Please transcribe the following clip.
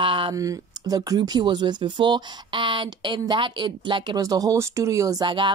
the group he was with before, and in that it was the whole studio Zaga.